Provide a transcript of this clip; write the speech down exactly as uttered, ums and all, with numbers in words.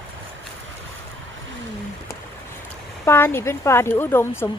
อืม ป่านี่เป็นป่าที่อุดมสม